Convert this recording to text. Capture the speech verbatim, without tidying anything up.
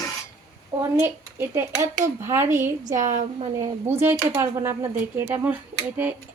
অনেক, এটা এত ভারী যা মানে বুঝাইতে পারবো না আপনাদেরকে। এটা এটা।